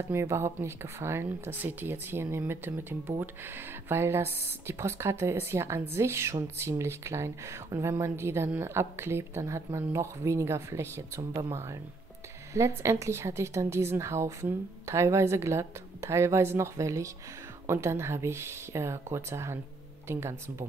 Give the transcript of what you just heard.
Hat mir überhaupt nicht gefallen. Das seht ihr jetzt hier in der Mitte mit dem Boot, weil die Postkarte ist ja an sich schon ziemlich klein und wenn man die dann abklebt, dann hat man noch weniger Fläche zum Bemalen. Letztendlich hatte ich dann diesen Haufen, teilweise glatt, teilweise noch wellig, und dann habe ich kurzerhand den ganzen Bums.